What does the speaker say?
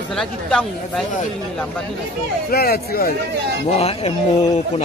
Ezalaki ntango bayaki elamba nde nasomba. Mwa un mot mpona.